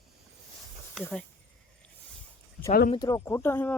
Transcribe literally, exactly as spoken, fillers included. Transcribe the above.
દેખાય. ચાલો મિત્રો, ખોટો.